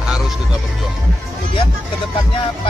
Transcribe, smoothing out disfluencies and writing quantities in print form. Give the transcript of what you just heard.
Harus kita perjuangkan. Kemudian kedepannya.